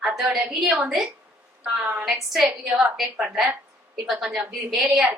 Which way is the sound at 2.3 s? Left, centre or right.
Centre.